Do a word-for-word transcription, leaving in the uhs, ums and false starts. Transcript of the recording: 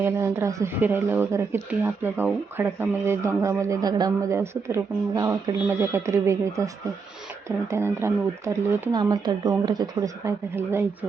गेल्यानंतर असं फिरायला वगैरे किती आपलं गाव खडकामध्ये, डोंगरामध्ये, दगडामध्ये असं तरी पण गावाकडली मजा काहीतरी वेगळीच असते. तर त्यानंतर आम्ही उतरलो होतो ना, आम्हाला त्या डोंगराच्या थोडंसं पायथ्याखाली जायचं.